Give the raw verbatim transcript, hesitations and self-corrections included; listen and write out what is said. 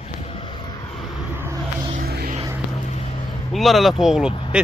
Bunlar hələ toğludur. Heç.